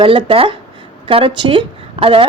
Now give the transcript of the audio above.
வெல்லத்தை கரைச்சி அதை.